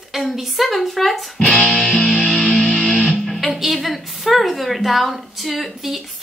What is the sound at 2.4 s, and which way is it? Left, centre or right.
Music, left.